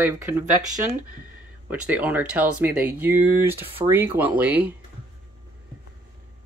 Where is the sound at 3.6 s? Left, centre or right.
Centre.